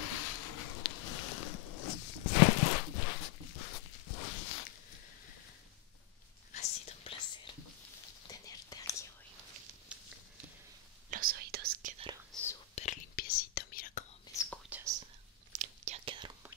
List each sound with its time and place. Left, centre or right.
0.0 s a sound: left
6.5 s whispering: left
11.1 s whispering: right
12.4 s whispering: left
15.5 s whispering: right